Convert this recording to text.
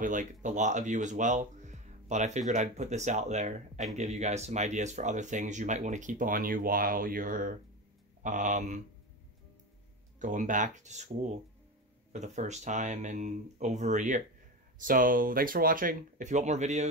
Like a lot of you as well, but I figured I'd put this out there and give you guys some ideas for other things you might want to keep on you while you're going back to school for the first time in over a year. So thanks for watching. If you want more videos,